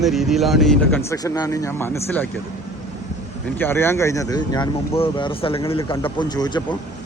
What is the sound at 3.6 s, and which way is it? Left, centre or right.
Speech, centre.